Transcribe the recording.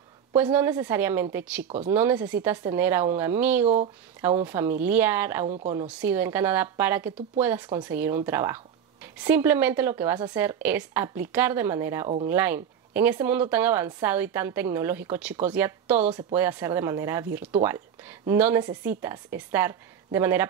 Pues no necesariamente, chicos, no necesitas tener a un amigo, a un familiar, a un conocido en Canadá para que tú puedas conseguir un trabajo. Simplemente lo que vas a hacer es aplicar de manera online. En este mundo tan avanzado y tan tecnológico, chicos, ya todo se puede hacer de manera virtual. No necesitas estar de manera